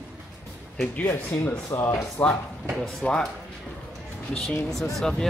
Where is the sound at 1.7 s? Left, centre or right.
Left.